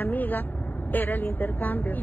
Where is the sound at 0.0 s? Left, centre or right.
Left.